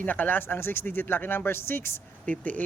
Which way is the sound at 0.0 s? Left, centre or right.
Left.